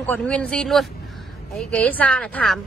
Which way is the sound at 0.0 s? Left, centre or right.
Centre.